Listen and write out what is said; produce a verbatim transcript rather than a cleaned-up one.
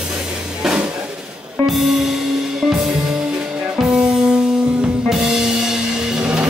(no speech)